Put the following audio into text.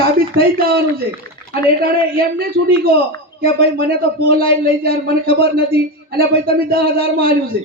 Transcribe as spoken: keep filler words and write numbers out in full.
સાબિત થઈ જવાનું છે. અને એટાણે એમને છૂટી ગયો કે ભાઈ મને તો ફોન લાઈન લઈ જાય, મને ખબર નથી, અને ભાઈ તમે દસ હજારમાં આલ્યું છે.